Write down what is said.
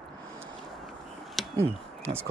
That's